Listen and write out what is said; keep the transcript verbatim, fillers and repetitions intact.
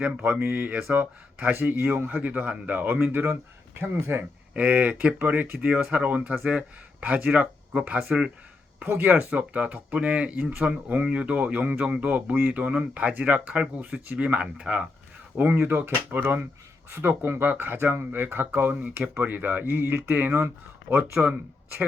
범위에서 다시 이용하기도 한다. 어민들은 평생 에, 갯벌에 기대어 살아온 탓에 바지락 그 밭을 포기할 수 없다. 덕분에 인천 옥류도, 영종도, 무의도는 바지락 칼국수집이 많다. 옥류도 갯벌은 수도권과 가장 가까운 갯벌이다. 이 일대에는 어촌